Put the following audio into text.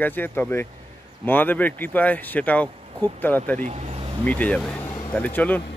গেছে, তবে মহাদেবের কৃপায় সেটাও খুব তাড়াতাড়ি মিটে যাবে। তাহলে চলুন।